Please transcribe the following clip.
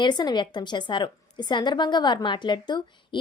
నిరసన వ్యక్తం చేశారు. ఈ సందర్భంగా వారు మాట్లాడుతూ, ఈ